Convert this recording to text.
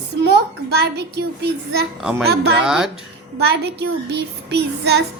Smoke barbecue pizza. Oh my God. Barbecue beef pizza.